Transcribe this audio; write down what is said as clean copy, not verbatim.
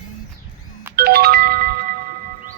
(no speech)